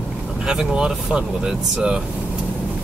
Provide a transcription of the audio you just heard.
I'm having a lot of fun with it, so.